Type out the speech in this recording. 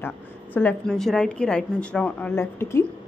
So left నుంచి రైట్కి, right నుంచి లెఫ్ట్కి.